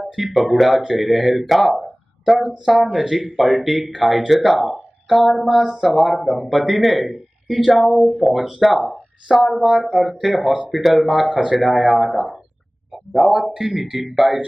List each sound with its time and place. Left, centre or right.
0.0 s speech: centre
11.3 s speech: right
11.5 s speech: centre